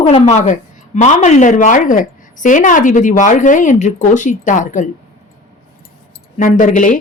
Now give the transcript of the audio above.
குதூகலமாக மாமல்லர் வாழ்க, சேனாதிபதி வாழ்க என்று கோஷித்தார்கள். நண்பர்களே,